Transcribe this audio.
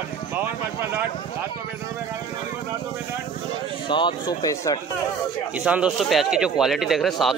52, 55, 60, 765 रुपये, 765। 765। किसान दोस्तों, प्याज की जो क्वालिटी देख रहे हैं, सात।